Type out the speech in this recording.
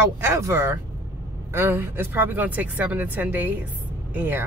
However, it's probably going to take 7 to 10 days. Yeah.